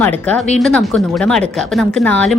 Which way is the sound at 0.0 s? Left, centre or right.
Centre.